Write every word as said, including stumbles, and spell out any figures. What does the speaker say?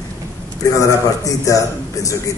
Prima della partita penso che